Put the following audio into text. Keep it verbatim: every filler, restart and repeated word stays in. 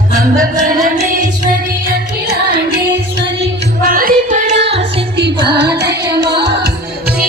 అంబ పరమేశ్వరి అఖిలాండేశ్వరి ఆదిపరాశక్తి పాలయ మాం.